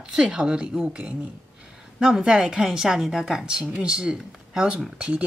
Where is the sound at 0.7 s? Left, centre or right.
Right.